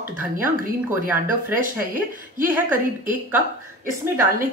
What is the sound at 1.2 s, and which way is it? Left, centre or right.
Speech, right.